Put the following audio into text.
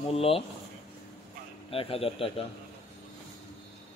মূল্য 1000 টাকা।